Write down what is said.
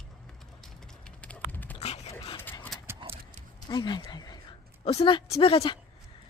아이고, 아이고, 아이고, 아이고. 오순아, 집에 가자.